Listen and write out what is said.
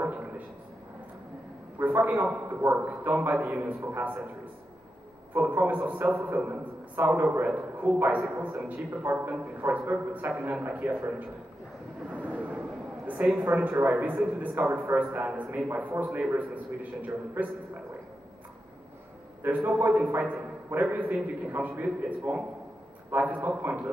Working conditions. We're fucking up the work done by the unions for past centuries. For the promise of self-fulfillment, sourdough bread, cool bicycles, and a cheap apartment in Kreuzberg with second-hand IKEA furniture. The same furniture I recently discovered firsthand is made by forced laborers in Swedish and German prisons, by the way. There's no point in fighting. Whatever you think you can contribute, it's wrong. Life is not pointless.